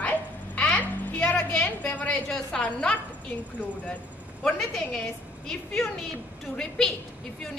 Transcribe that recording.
Right? And here again, beverages are not included. Only thing is, if you need to repeat, if you